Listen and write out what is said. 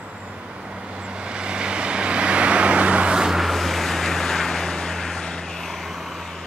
(no speech)